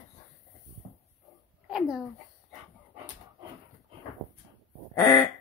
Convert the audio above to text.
Hello.